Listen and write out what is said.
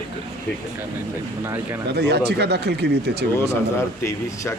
ठीक आहे. दादा, याचिका दाखल केली त्याच्या 2023च्या.